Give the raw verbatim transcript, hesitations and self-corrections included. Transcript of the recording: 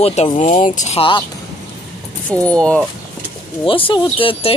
Bought the wrong top for what's up with the thing?